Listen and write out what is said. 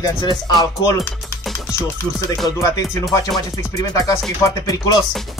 Bineînțeles, alcool și o sursă de căldură. Atenție, nu facem acest experiment acasă, că e foarte periculos.